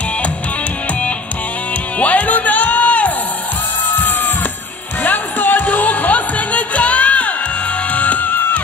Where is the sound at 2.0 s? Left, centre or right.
Left.